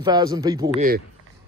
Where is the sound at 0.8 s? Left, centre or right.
Right.